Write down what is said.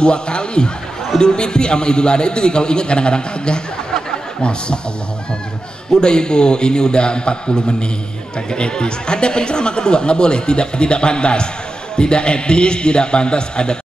Dua kali, Idul Fitri sama Idul Adha itu kalau ingat kadang-kadang kagak. Masya Allah. Udah Ibu, ini udah 40 menit, kagak etis. Ada penceramah kedua, nggak boleh, tidak pantas, tidak etis, tidak pantas. Ada.